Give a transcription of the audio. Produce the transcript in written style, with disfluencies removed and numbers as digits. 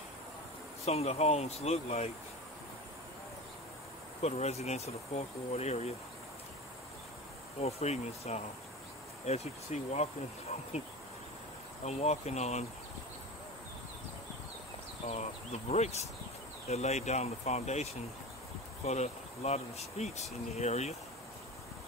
Some of the homes look like for the residents of the 4th Ward area or Freedmen's Town. As you can see, I'm walking on the bricks that laid down the foundation for a lot of the streets in the area.